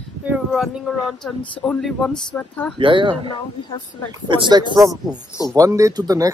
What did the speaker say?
We were running around and only one sweater. And now we have like four It's like layers. From one day to the next.